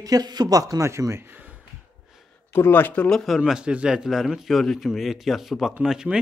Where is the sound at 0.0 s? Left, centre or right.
Right.